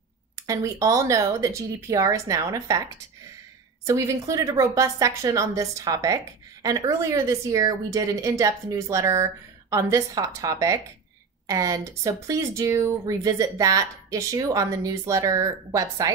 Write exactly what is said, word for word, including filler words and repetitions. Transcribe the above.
And we all know that G D P R is now in effect. So we've included a robust section on this topic. And earlier this year, we did an in-depth newsletter on this hot topic. And so please do revisit that issue on the newsletter website.